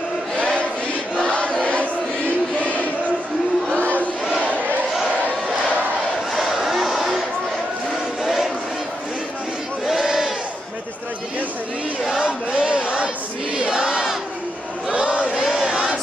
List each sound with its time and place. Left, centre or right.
0.4 s a sound: left
6.3 s a sound: centre
8.2 s crowd: centre
9.8 s battle cry: centre
12.3 s crowd: right
14.9 s choir: right
15.5 s crowd: centre